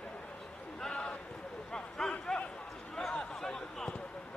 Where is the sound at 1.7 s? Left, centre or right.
Centre.